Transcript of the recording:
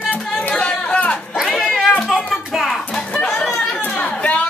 Bloodclaat. Yeah, bumbo clat. Down.